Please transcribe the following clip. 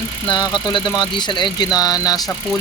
Na katulad ng mga diesel engine na nasa full.